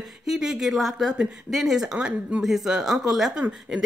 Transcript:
He did get locked up, and then his aunt and his uncle left him, and